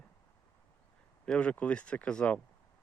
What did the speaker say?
Я вже колись це казав.